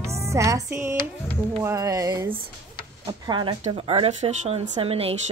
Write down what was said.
Sassie was a product of artificial insemination.